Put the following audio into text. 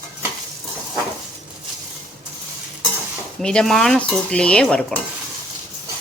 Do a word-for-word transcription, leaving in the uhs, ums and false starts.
மிதமான சூட்லேயே வறுக்கணும்.